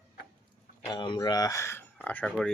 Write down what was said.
আমরা আশা করি।